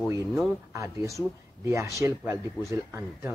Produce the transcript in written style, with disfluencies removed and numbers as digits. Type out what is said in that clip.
Voye non w, adrès ou, DHL pral depoze l anndan.